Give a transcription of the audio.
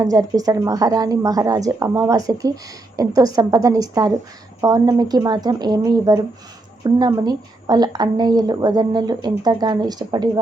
జరిపిస్తాడు. మహారాణి మహారాజు అమావాస్యకి ఎంతో సంపదనిస్తారు. పౌర్ణమికి మాత్రం ఏమీ ఇవ్వరు. పున్నమిని వాళ్ళ అన్నయ్యలు వదన్నలు ఎంతగానో ఇష్టపడి.